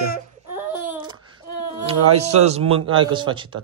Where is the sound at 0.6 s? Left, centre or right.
Centre.